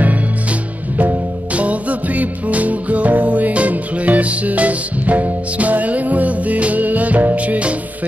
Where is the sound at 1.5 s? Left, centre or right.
Right.